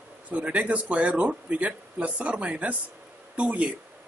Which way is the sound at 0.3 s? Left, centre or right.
Right.